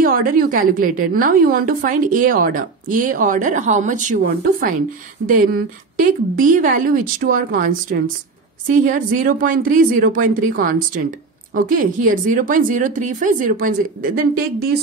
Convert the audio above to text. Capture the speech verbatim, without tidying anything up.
Order you calculated. Now you want to find A order. A order, how much you want to find. Then take B value, which two are constants. See here zero point three, zero point three constant. Okay, here zero point zero three five, zero point zero. Then take these.